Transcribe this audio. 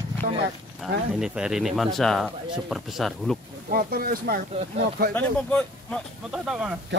Nah, ini Ferry ini manusia super besar Hulk. Motor wis mogok. Tadi pokok motor tak mana?